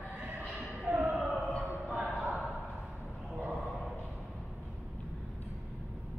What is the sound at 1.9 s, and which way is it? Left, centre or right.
Music, right.